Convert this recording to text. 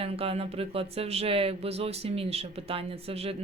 наприклад, це вже якби зовсім інше питання. Це вже.